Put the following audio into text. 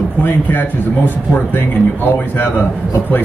Playing catch is the most important thing, and you always have a place.